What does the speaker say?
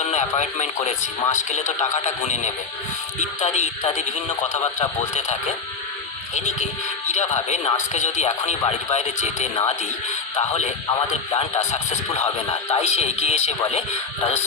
জন্য অ্যাপয়েন্টমেন্ট করেছি, মাস গেলে তো টাকাটা গুনে নেবে, ইত্যাদি ইত্যাদি বিভিন্ন কথাবার্তা বলতে থাকে। এদিকে ইরা ভাবে নার্সকে যদি এখনই বাড়ির বাইরে যেতে না দিই তাহলে আমাদের প্ল্যানটা সাকসেসফুল হবে না। তাই সে এগিয়ে এসে বলে, রাজশ্রী।